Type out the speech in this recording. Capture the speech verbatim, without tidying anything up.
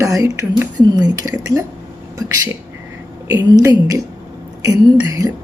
ആയിട്ടുണ്ടോ എന്നൊന്നും എനിക്കറിയത്തില്ല. പക്ഷേ ഉണ്ടെങ്കിൽ എന്തായാലും.